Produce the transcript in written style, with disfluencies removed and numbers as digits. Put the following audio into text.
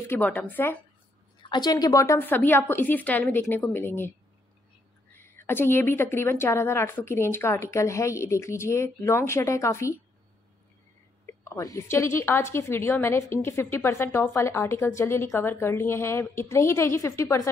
इसके बॉटम्स हैं। अच्छा, इनके बॉटम सभी आपको इसी स्टाइल में देखने को मिलेंगे। अच्छा, ये भी तकरीबन 4800 की रेंज का आर्टिकल है, ये देख लीजिए, लॉन्ग शर्ट है काफ़ी। और चलिए जी, आज की इस वीडियो में मैंने इनके 50% ऑफ वाले आर्टिकल जल्दी जल्दी कवर कर लिए हैं। इतने ही थे जी 50%